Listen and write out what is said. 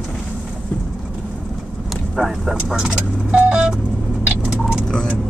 Go ahead.